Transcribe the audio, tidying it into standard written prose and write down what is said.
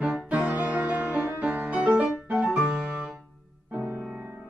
(no speech)